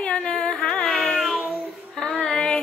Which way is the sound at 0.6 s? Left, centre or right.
Centre.